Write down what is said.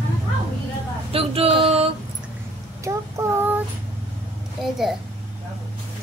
টুকটুক। টুকুট। এই যে।